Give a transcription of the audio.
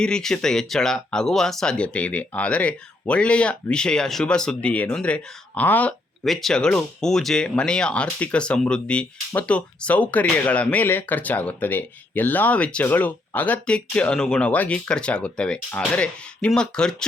ಅನಿರೀಕ್ಷಿತ ಹೆಚ್ಚಳ ಆಗುವ ಸಾಧ್ಯತೆ ಇದೆ. ಆದರೆ ಒಳ್ಳೆಯ ವಿಷಯ, ಶುಭ ಸುದ್ದಿ ಏನು ಅಂದರೆ, ಆ ವೆಚ್ಚಗಳು ಪೂಜೆ, ಮನೆಯ ಆರ್ಥಿಕ ಸಮೃದ್ಧಿ ಮತ್ತು ಸೌಕರ್ಯಗಳ ಮೇಲೆ ಖರ್ಚಾಗುತ್ತದೆ. ಎಲ್ಲ ವೆಚ್ಚಗಳು ಅಗತ್ಯಕ್ಕೆ ಅನುಗುಣವಾಗಿ ಖರ್ಚಾಗುತ್ತವೆ. ಆದರೆ ನಿಮ್ಮ ಖರ್ಚು.